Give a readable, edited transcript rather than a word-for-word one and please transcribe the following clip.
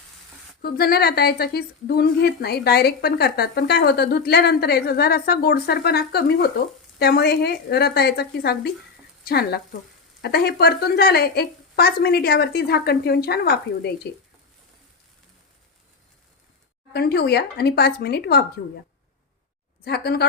खूप जण रताळ्याचा खीस धुवून घेत नाही, डायरेक्ट पण करतात. पण काय होतं, धुतल्यानंतर याचा जरासा गोडसरपणा कमी होतो, त्यामुळे हे रताळ्याचा खीस अगदी छान लागतो. आता हे परतून झालंय, एक 5 मिनिट यावरती झाकण ठेवून छान वाफ येऊ द्यायची. झाकण ठेवूया आणि 5 मिनिट वाफ घेऊया. झाकण काढून.